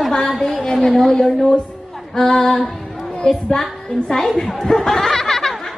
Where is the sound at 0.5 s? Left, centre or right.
Centre.